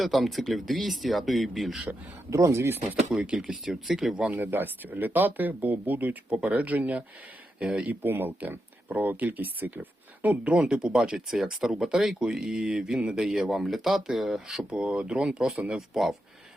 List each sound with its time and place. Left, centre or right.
0.0 s speech: centre
2.3 s speech: right
3.3 s speech: centre
4.3 s speech: right
8.0 s speech: right
10.2 s speech: centre